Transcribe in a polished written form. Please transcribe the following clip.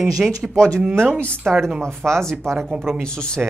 Tem gente que pode não estar numa fase para compromisso sério.